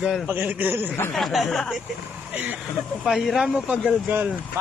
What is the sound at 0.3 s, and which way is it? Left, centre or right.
Speech, right.